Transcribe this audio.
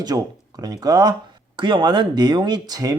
그러니까 그 영화는 내용이